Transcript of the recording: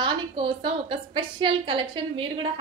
దానికోసం ఒక special collection మీరు కూడా.